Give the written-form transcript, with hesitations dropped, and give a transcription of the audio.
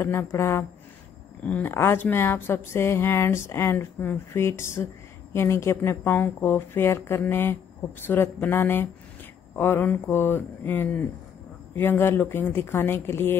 करना पड़ा। आज मैं आप सबसे hands and feats यानी कि अपने पाँव को फेयर करने, खूबसूरत बनाने और उनको यंगर लुकिंग दिखाने के लिए।